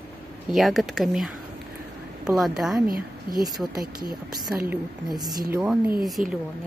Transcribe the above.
Ягодками, плодами. Есть вот такие абсолютно зеленые-зеленые.